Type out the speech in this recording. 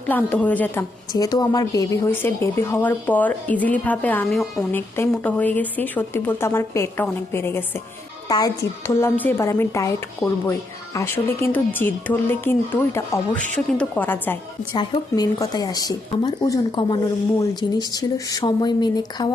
ক্লান্ত হয়ে যেতাম। যেহেতু আমার বেবি হয়েছে, বেবি হওয়ার পর ইজিলিভাবে আমি অনেকটাই মোটা হয়ে গেছি। সত্যি বলতে আমার পেটটা অনেক বেড়ে গেছে। তাই জিদ ধরলাম যে এবার আমি ডায়েট করবই। আসলে কিন্তু জিদ ধরলে কিন্তু এটা অবশ্যই কিন্তু করা যায়। যাই হোক, মেন কথায় আসি। আমার ওজন কমানোর মূল জিনিস ছিল সময় মেনে খাওয়া।